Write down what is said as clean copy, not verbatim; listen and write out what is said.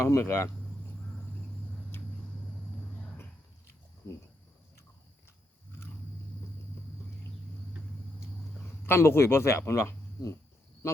เหมือนกัน คันบ่คุยบ่แซ่บเพิ่นว่า